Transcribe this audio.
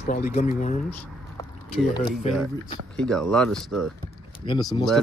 Probably gummy worms. Two of her favorites. He got a lot of stuff. And some more stuff.